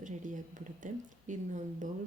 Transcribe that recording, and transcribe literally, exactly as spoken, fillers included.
ರೆಡಿಯಾಗಿಬಿಡುತ್ತೆ. ಇದನ್ನ ಒಂದು ಬೌಲ್.